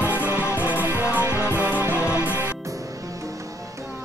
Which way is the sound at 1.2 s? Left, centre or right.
Right.